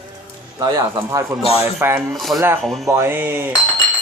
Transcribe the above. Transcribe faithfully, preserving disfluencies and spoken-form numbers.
เราอยากสัมภาษณ์คุณบอย แฟนคนแรกของคุณบอยนี่